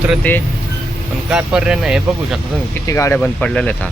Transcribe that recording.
ते पण काय पर्याय नाही. हे बघू शकता तुम्ही किती गाड्या बंद पडलेल्या आहेत.